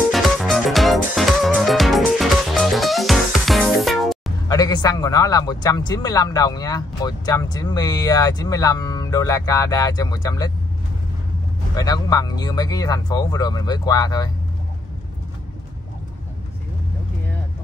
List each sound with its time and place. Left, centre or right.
0.1 s music: centre
4.6 s speech: centre
11.7 s speech: centre